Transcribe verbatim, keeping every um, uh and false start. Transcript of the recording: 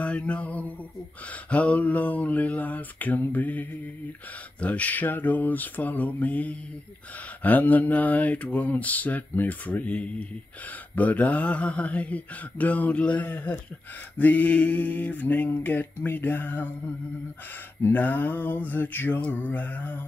I know how lonely life can be. The shadows follow me, and the night won't set me free. But I don't let the evening get me down, now that you're around.